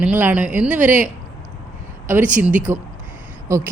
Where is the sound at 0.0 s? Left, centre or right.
Centre.